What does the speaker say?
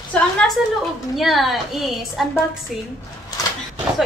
So, ang nasa loob niya is unboxing. So,